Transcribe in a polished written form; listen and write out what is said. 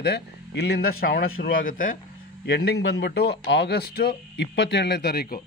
ಇದೆ. ಇಲ್ಲಿಂದ ಶ್ರಾವಣ ಶುರುವಾಗುತ್ತೆ. ಎಂಡಿಂಗ್ ಬಂದ್ಬಿಟ್ಟು ಆಗಸ್ಟ್ 27ನೇ ತಾರೀಕು.